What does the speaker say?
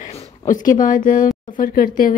उसके बाद सफ़र करते हुए।